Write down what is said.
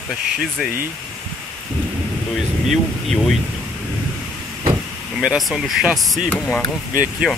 XEI 2008. Numeração do chassi, vamos lá, vamos ver aqui, ó.